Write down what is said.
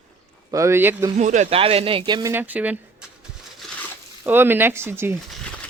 હવે એકદમ મુહૂર્ત આવે નહીં, કેમ મીનાક્ષીબેન? ઓ મીનાક્ષીજી.